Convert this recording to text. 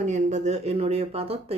என்பது என்னுடைய பதத்தை.